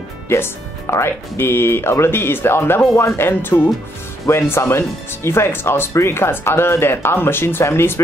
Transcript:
Yes, alright, the ability is that on level 1 and 2, when summoned, effects of spirit cards other than Armed Machines family spirit